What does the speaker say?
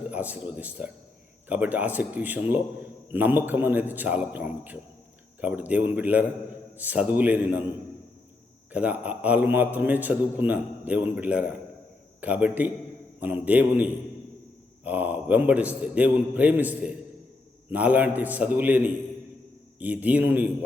ఆశీర్వదిస్తాడు. కాబట్టి ఆసక్తి విషయంలో నమ్మకం అనేది చాలా ప్రాముఖ్యం. కాబట్టి దేవుని బిడ్డలారా, చదువులేని నన్ను కదా, వాళ్ళు మాత్రమే చదువుకున్నాను దేవుని బిడ్డలారా. కాబట్టి మనం దేవుని వెంబడిస్తే, దేవుని ప్రేమిస్తే, నాలాంటి చదువులేని ఈ దీనుని.